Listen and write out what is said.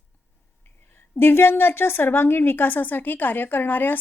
दिव्यांगांच्या सर्वांगीण विकासासाठी कार्य करणाऱ्या.